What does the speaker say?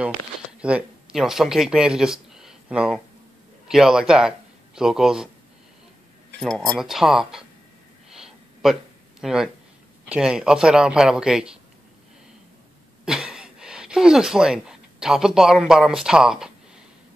Because, you know, some cake pans you just, you know, get out like that. So it goes, you know, on the top. But anyway, okay, upside down pineapple cake. Let me explain. Top is bottom, bottom is top.